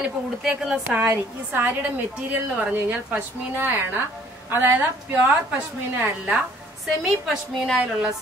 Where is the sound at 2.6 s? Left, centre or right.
Right.